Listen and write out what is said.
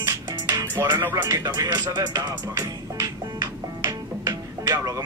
Moreno blanquita, fíjese de tapa. Diablo, que